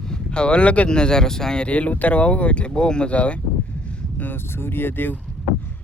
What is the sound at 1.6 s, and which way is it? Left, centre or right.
Speech, left.